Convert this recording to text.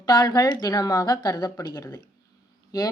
முட்டாள்கள் தினமாக கருதப்படுகிறது.